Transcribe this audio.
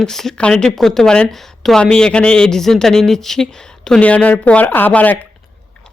Connective করতে পারেন। তো আমি এখানে এই ডিজাইনটা নিয়ে নিচ্ছি। তো নেওয়ানোর পর আবার এক।